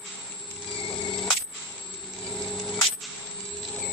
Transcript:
(no speech)